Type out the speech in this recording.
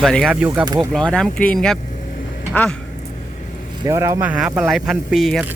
สวัสดีครับอยู่กับหกล้อน้ำกรีนครับ อ่ะ เดี๋ยวเรามาหาปลาไหลพันปีครับ